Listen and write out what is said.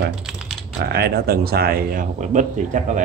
Ai đã từng xài hột quẹt bích thì chắc có lẽ.